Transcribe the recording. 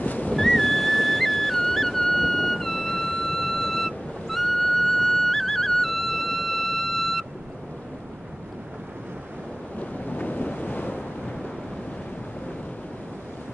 (no speech)